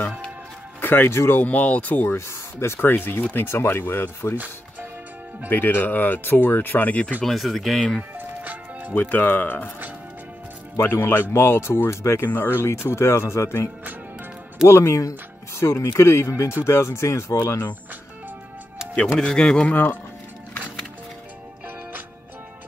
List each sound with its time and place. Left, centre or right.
0.7 s speech: left
1.4 s speech: left
2.1 s speech: left
3.4 s speech: left
5.5 s speech: left
7.2 s speech: centre
8.4 s music: right
9.1 s speech: left
10.8 s speech: left
14.7 s speech: left
19.1 s a man's voice: centre
19.7 s speech: left